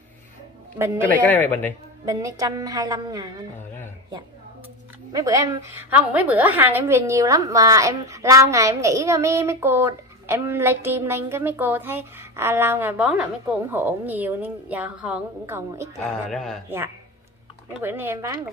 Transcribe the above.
Bình cái này bình này. Bình này 125 ngàn anh. À, đó à. Dạ. Mấy bữa em không, mấy bữa hàng em về nhiều lắm mà em lao ngày em nghĩ ra mấy cô em livestream lên cái mấy cô thấy lao ngày bón là mấy cô ủng hộ cũng nhiều nên giờ hòn cũng còn ít. À đó à. Dạ. Mấy bữa nay em bán cũng.